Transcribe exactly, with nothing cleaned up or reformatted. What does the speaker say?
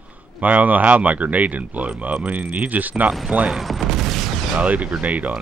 I don't know how my grenade didn't blow him up. I mean, he just not playing. I laid a grenade on